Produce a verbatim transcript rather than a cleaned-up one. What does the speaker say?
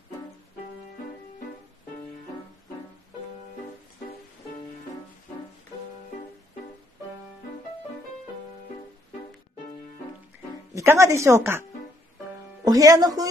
いかがでしょうか。お部屋の雰